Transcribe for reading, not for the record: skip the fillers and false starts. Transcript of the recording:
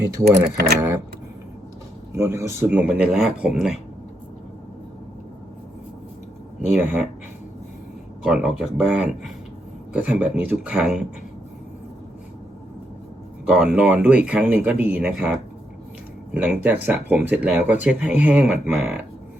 ให้ทั่วนะครับ นวดให้เขาซึมลงไปในรากผมหน่อย นี่นะฮะ ก่อนออกจากบ้าน ก็ทำแบบนี้ทุกครั้ง ก่อนนอนด้วยอีกครั้งหนึ่งก็ดีนะครับ หลังจากสระผมเสร็จแล้วก็เช็ดให้แห้งหมาดๆ